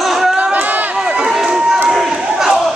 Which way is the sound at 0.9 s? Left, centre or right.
Centre.